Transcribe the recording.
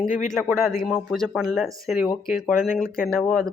எங்கள் வீட்டில் கூட அதிகமாக பூஜை பண்ணல. சரி ஓகே, குழந்தைங்களுக்கு என்னவோ அது.